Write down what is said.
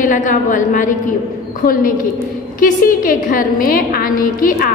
लगा वो अलमारी की खोलने की, किसी के घर में आने की।